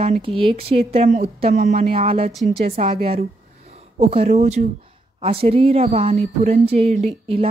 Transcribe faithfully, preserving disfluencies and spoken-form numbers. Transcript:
ఏ క్షేత్రం ఉత్తమమని ఆలోచించసాగారు. ఒకరోజు అశరీరవాణి పురంజయుడి ఇలా.